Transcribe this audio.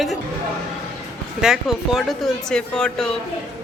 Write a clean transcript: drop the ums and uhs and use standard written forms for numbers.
দেখো ফটো তুলছে, ফটো।